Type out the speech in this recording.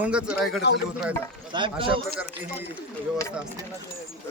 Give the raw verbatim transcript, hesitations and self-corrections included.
मगच रायगड खाली उतरायचा, अशा प्रकारची ही व्यवस्था असते.